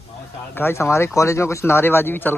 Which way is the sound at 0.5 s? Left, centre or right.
Centre.